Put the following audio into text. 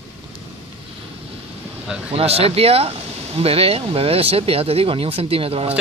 Una sepia, un bebé de sepia, ya te digo, ni un centímetro.